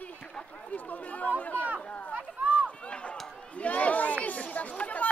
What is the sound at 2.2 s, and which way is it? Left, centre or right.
Speech, right.